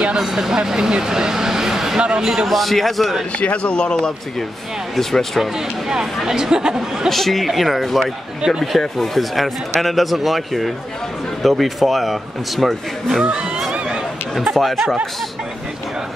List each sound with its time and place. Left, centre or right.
0.2 s speech: centre
1.0 s vehicle: centre
2.0 s speech: right
2.4 s speech: centre
3.3 s speech: left
3.7 s a man's voice: left
6.2 s speech: right
7.1 s speech: centre
13.2 s speech: right
13.6 s a sound: centre
14.5 s speech: centre